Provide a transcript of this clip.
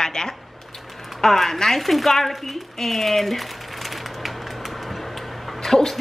Got that. Nice and garlicky and toasty.